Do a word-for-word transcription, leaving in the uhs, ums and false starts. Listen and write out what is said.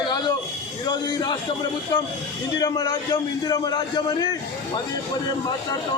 కాదు, ఈరోజు ఈ రాష్ట్ర ప్రభుత్వం ఇందిరమ్మ రాజ్యం, ఇందిరమ్మ రాజ్యం అని పదే పదే మాట్లాడుతూ.